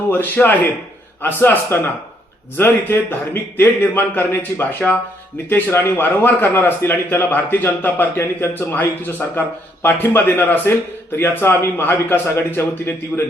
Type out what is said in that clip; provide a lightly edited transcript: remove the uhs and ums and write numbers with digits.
वर्ष आहेत. असं असताना जर इथे धार्मिक तेढ निर्माण करण्याची भाषा नितेश राणे वारंवार करणार असतील आणि त्याला भारतीय जनता पार्टी आणि त्यांचं महायुतीचं सरकार पाठिंबा देणार असेल, तर याचा आम्ही महाविकास आघाडीच्या वतीने तीव्र.